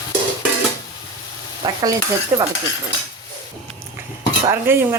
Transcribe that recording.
தக்காளியும் சேர்த்து வதக்கி விட்ருவோம். பாருங்கள், இவங்க.